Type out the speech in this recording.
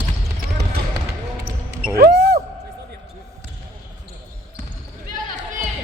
오.